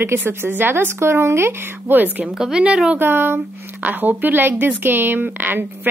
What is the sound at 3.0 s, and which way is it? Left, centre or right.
Speech, right.